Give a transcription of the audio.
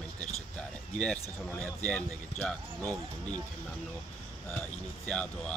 Intercettare. Diverse sono le aziende che già con noi, con Linkem, hanno iniziato a